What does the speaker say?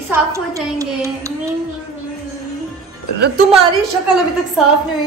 साफ हो जाएंगे। तुम्हारी शक्ल अभी तक साफ नहीं हुई।